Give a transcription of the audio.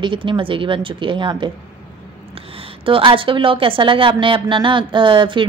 कितनी मज़े की बन चुकी है यहाँ पे। तो आज का व्लॉग कैसा लगा, आपने अपना ना फीडबैक।